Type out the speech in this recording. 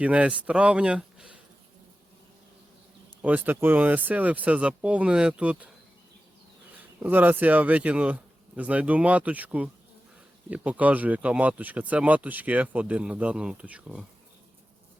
Кінець травня. Ось такої вони сили, все заповнене тут. Зараз я витягну, знайду маточку і покажу, яка маточка. Це маточки F1 на даному точку.